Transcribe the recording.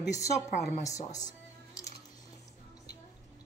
Be so proud of my sauce.